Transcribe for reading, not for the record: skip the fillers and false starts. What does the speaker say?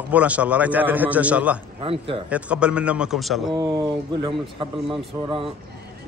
مقبولة ان شاء الله، راهي تاع الحجة ان شاء الله. فهمت؟ يتقبل منا ومنكم ان شاء الله. وقول لهم لأصحاب المنصورة.